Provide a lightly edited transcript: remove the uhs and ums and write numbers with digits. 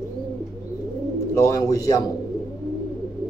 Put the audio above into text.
Los enjuiciamos.